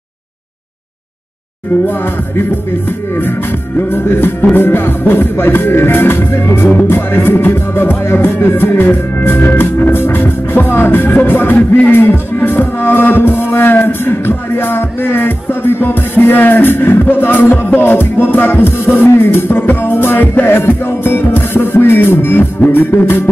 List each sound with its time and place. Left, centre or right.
3.9 s music: left